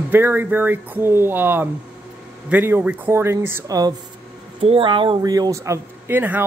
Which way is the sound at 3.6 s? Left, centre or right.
Right.